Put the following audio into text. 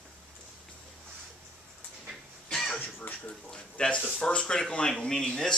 That's your first critical angle. That's the first critical angle, meaning this